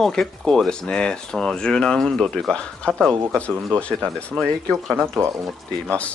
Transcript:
結構ですね、その柔軟運動というか肩を動かす運動をしてたんで、その影響かなとは思っています。